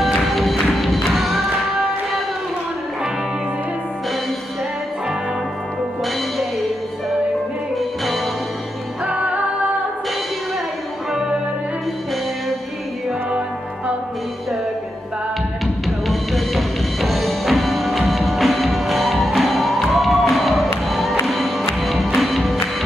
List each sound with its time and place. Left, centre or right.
0.0 s music: centre
7.7 s music: centre
9.0 s music: right
11.1 s music: centre
15.6 s music: centre